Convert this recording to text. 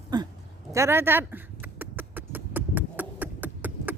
จัดจัด.